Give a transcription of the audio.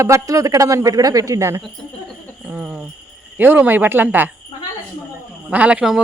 బట్టలు ఉతకడం అని పెట్టి కూడా పెట్టిండాను. ఎవరు మా ఈ బట్టలంతా? మహాలక్ష్మి.